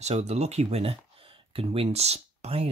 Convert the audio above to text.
So the lucky winner can win Spider.